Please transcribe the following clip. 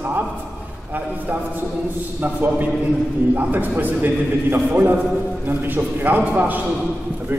Habt. Ich darf zu uns nach vorbitten die Landtagspräsidentin Bettina Vollath, Herrn Bischof Krautwaschl, Herr